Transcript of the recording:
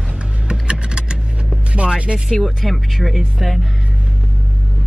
Right, let's see what temperature it is then.